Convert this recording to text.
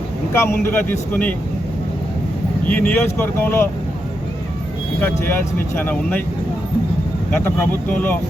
ఇంకా ముందుగా తీసుకుని ఈ నియోజకవర్గంలో ఇంకా చేయాల్సినవి చాలా ఉన్నాయి. గత ప్రభుత్వంలో.